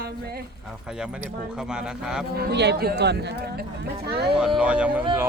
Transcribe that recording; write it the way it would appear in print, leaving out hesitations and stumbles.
เอาใครยังไม่ได้ผูกเข้ามานะครับ ผู้ใหญ่ผูกก่อนค่ะ ก่อนรอยังไม่รอ